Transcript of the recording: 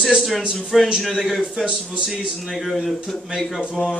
Sister and some friends, you know, they go festival season, they go to put makeup on.